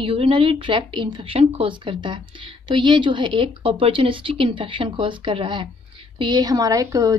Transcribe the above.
Urinary tract infection cause करता है। तो ये जो है एक opportunistic infection cause कर रहा है। तो ये हमारा एक